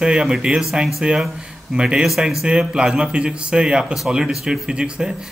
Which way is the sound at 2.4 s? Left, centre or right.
Centre.